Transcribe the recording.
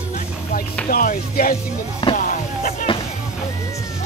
Like stars dancing in the sky.